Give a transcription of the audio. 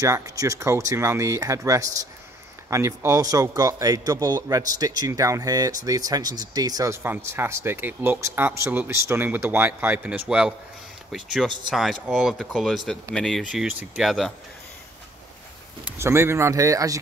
Jack just coating around the headrests. And you've also got a double red stitching down here, so the attention to detail is fantastic. It looks absolutely stunning with the white piping as well, which just ties all of the colours that Mini has used together. So moving around here, as you